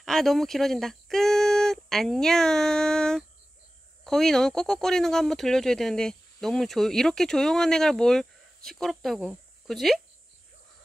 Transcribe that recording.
아, 너무 길어진다. 끝. 안녕. 거의 너무 꼭꼭거리는 거 한번 들려줘야 되는데 너무 이렇게 조용한 애가 뭘 시끄럽다고. 그지?